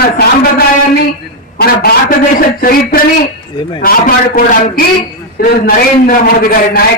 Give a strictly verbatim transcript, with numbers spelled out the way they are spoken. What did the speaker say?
సాంప్రదాయాన్ని, మన భారతదేశ చరిత్రని కాపాడుకోవడానికి ఈరోజు నరేంద్ర మోదీ గారి నాయకత్వం.